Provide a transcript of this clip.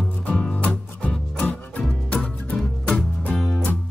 (no speech)